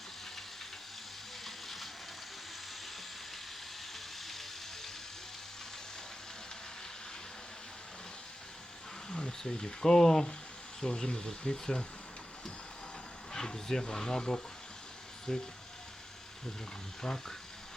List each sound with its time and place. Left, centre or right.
1.5 s a sound: centre
3.9 s music: centre
9.0 s speech: left
13.3 s speech: centre
17.0 s speech: centre